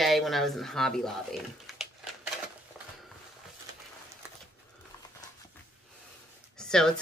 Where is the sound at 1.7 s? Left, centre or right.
Centre.